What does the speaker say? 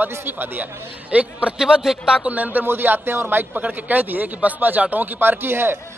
बाद इस्तीफा दिया। एक प्रतिबद्ध एकता को नरेंद्र मोदी आते हैं और माइक पकड़ के कह दिए कि बसपा जाटों की पार्टी है।